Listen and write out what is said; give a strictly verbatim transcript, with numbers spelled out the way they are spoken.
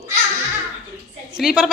Sleeper.